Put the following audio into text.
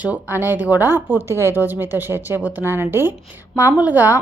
అనేది కూడా పూర్తిగా ఈరోజు మీతో షేర్ చేయబోతున్నానండి. మామూలుగా.